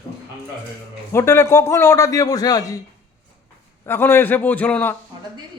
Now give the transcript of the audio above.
ঠান্ডা হয়ে গেল। হোটেলে কখন অর্ডার দিয়ে বসে আছি, এখনও এসে পৌঁছলো না। অর্ডার দিয়ে।